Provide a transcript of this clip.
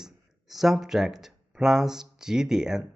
Subject plus 几点。